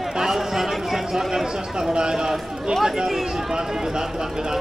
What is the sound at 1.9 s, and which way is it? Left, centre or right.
Speech, right.